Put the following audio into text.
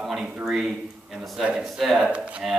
23 in the second set.